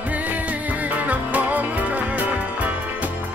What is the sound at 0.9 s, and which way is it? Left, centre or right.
Music, centre.